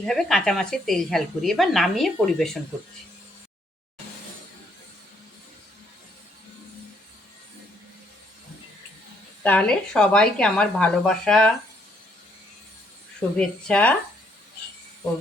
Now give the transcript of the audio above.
এইভাবে কাঁচা মাছের তেল ঝাল করি। এবার নামিয়ে পরিবেশন করছি। তাহলে সবাইকে আমার ভালোবাসা, শুভেচ্ছা।